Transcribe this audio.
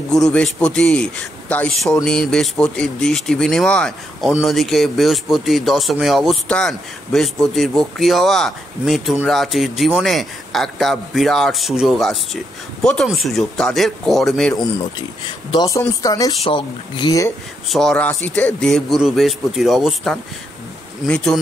গুরু বৃহস্পতি, তাই শনি বৃহস্পতির দৃষ্টি বিনিময়, অন্যদিকে বৃহস্পতি দশমে অবস্থান, বৃহস্পতির বক্রি হওয়া মিথুন রাশির জীবনে একটা বিরাট সুযোগ আসছে। প্রথম সুযোগ তাদের কর্মের উন্নতি। দশম স্থানে স্বগৃহে স্বরাশিতে দেবগুরু বৃহস্পতির অবস্থান। মিথুন।